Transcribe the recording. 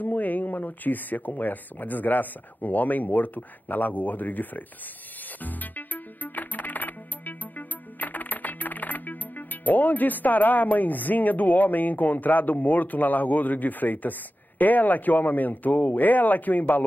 Em uma notícia como essa, uma desgraça, um homem morto na Lagoa Rodrigo de Freitas. Onde estará a mãezinha do homem encontrado morto na Lagoa Rodrigo de Freitas? Ela que o amamentou, ela que o embalou.